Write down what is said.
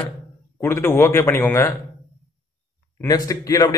கொடுத்துட்டு ஓகே பண்ணிக்கோங்க. நெக்ஸ்ட் கீழே அப்படியே.